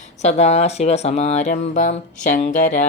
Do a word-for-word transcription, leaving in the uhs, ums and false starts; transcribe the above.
സദാശിവസമാരംഭാം Shankara.